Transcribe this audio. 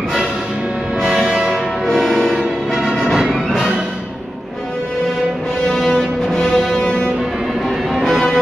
(no speech)